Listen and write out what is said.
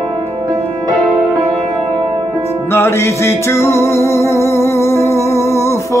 It's not easy to